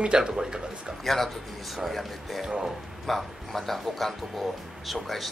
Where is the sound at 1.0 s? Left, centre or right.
Centre.